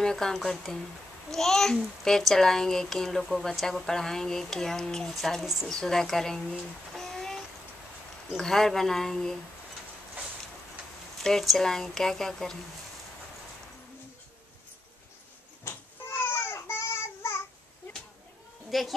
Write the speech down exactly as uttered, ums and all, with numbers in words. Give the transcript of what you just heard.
में काम करते हैं, पेट चलाएंगे कि इन लोग को बच्चा को पढ़ाएंगे कि हम शादी शुदा करेंगे, घर बनाएंगे, पेट चलाएंगे, क्या क्या करेंगे। देखिए।